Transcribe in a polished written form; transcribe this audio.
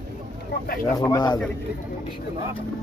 É arrumada.